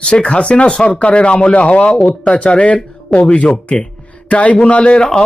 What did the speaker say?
শেখ হাসিনা সরকারের আমলে হওয়া অত্যাচারের অভিযোগকে। ট্রাইব্যুনালের